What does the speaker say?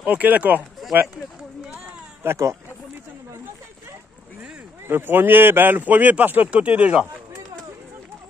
Ok, d'accord. Ouais. D'accord. Le premier, ben, le premier passe de l'autre côté déjà.